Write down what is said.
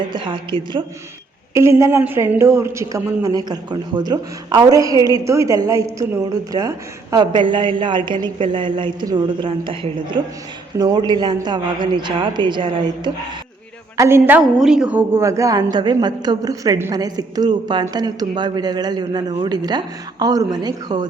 ಹಾಕಿದ್ರು. ಇಲ್ಲಿಂದ ನನ್ನ ಫ್ರೆಂಡು ಅವ್ರ ಚಿಕ್ಕಮ್ಮನ ಮನೆ ಕರ್ಕೊಂಡು ಹೋದರು. ಅವರೇ ಹೇಳಿದ್ದು, ಇದೆಲ್ಲ ಇತ್ತು ನೋಡಿದ್ರ, ಬೆಲ್ಲ ಎಲ್ಲ ಆರ್ಗ್ಯಾನಿಕ್ ಬೆಲ್ಲ ಎಲ್ಲ ಇತ್ತು ನೋಡಿದ್ರ ಅಂತ ಹೇಳಿದ್ರು. ನೋಡಲಿಲ್ಲ ಅಂತ ಆವಾಗ ನಿಜ ಬೇಜಾರಾಯಿತು. ಅಲ್ಲಿಂದ ಊರಿಗೆ ಹೋಗುವಾಗ ಅಂದವೇ ಮತ್ತೊಬ್ಬರು ಫ್ರೆಂಡ್ ಮನೆ ಸಿಕ್ತು, ರೂಪಾ ಅಂತ. ನೀವು ತುಂಬ ವಿಡಿಯೋಗಳಲ್ಲಿ ಇವ್ರನ್ನ ನೋಡಿದ್ರ. ಅವ್ರ ಮನೆಗೆ ಹೋದೆ.